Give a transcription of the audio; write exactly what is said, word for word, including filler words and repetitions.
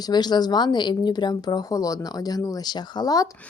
Вийшла з ванни, і мені прям прохолодно. Одягнула ще халат.